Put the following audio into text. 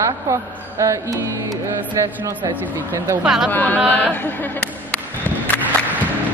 Tako, i srećno sledećeg vikenda. Hvala puno.